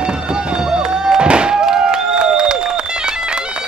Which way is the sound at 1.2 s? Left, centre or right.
Right.